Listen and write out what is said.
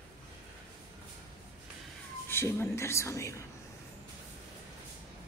Simandhar Swami.